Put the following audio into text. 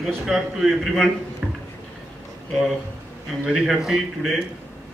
Namaskar to everyone. I'm very happy today.